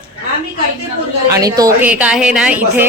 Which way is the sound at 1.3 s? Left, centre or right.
Centre.